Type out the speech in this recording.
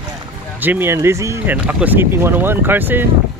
Jimmy and Lizzie and Aquascaping 101, Carson.